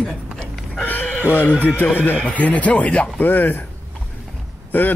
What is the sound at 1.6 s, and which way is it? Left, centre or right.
A man's voice, left.